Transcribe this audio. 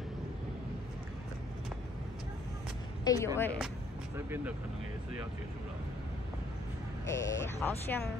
哎有哎。这边的可能也是要结束了。哎，好像。